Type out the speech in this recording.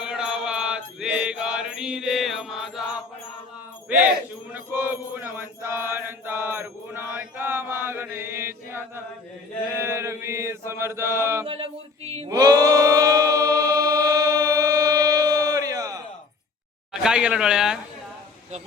घडावा तुझे कारणी देह माझा पडावा. वेशू नको गुणवंतानंतार गुणायका मागणे आता. जय जय रघुवीर समर्थ. मंगलमूर्ती. मोरया. काय केलं डोळ्या?